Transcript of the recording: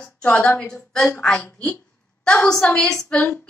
2014 में जो फिल्म आई थी तब उस समय इस फिल्म